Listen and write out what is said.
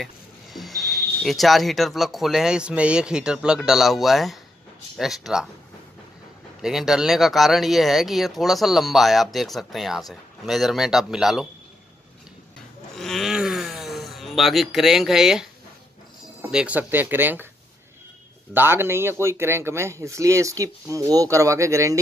ये 4 heater plug खोले हैं, इसमें एक हीटर प्लग डला हुआ है एक्स्ट्रा, लेकिन डलने का कारण ये है कि ये थोड़ा सा लंबा है, आप देख सकते हैं यहाँ से मेजरमेंट आप मिला लो। बाकी क्रैंक है, ये देख सकते हैं क्रैंक, दाग नहीं है कोई क्रैंक में, इसलिए इसकी वो करवा के ग्राइंडिंग।